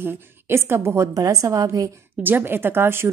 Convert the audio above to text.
हैं। इसका बहुत बड़ा सवाब है। जब एतकाफ़ शुरू।